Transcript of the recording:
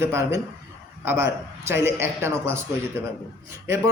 পারবেন, আবার চাইলে একটানাও ক্লাস করে যেতে পারবেন। এরপর।